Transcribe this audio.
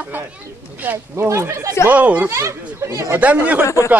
Ногу. Ногу. А де мені хоч пока?